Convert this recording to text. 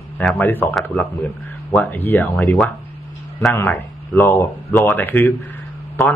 นะครับไม้ที่สองขาดทุนหลักหมื่นว่าไอ้เหี้ยเอาไงดีวะ นั่งใหม่รอรอแต่คือ ตอน